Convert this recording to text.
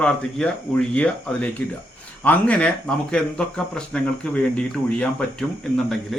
പ്രാർത്ഥിക്കുക, ഉഴിയുക, അതിലേക്ക് ഇടുക. അങ്ങനെ നമുക്ക് എന്തൊക്കെ പ്രശ്നങ്ങൾക്ക് വേണ്ടിയിട്ട് ഉഴിയാൻ പറ്റും എന്നുണ്ടെങ്കിൽ.